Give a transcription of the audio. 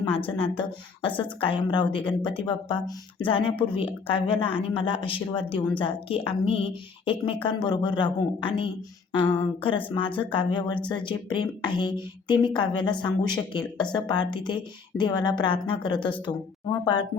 माझं नातं असंच कायम राहू दे. गणपती बाप्पा, जाण्यापूर्वी काव्याला आणि मला आशीर्वाद देऊन जा की आम्ही एकमेकांबरोबर राहू आणि खरंच माझं काव्यावरचं जे प्रेम आहे ते मी काव्याला सांगू शकेल, असं पार्थ तिथे देवाला प्रार्थना करत असतो. तेव्हा पार्थ.